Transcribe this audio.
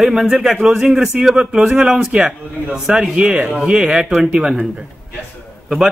भाई मंजिल क्या closing receivable, closing allowance क्या है सर? ये है 2100। तो।